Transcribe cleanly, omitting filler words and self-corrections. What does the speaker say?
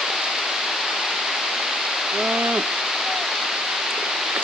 (no speech)